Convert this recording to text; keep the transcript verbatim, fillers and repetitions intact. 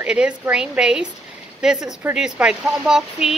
It is grain-based. This is produced by Kalmbach Feeds.